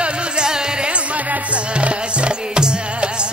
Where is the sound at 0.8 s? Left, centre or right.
Right.